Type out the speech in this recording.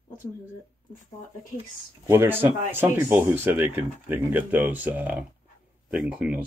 What's it? Bought a case. Well, there's some people who say they can get those, they can clean those.